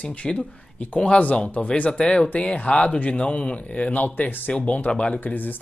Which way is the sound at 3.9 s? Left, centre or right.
Left.